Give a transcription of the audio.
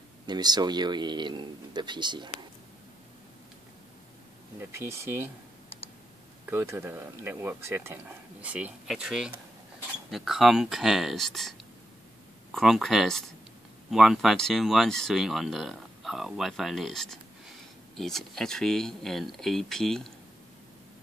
Let me show you in the PC. In the PC, go to the network setting. You see, actually, the Chromecast 1571 is showing on the Wi-Fi list. It's actually an AP.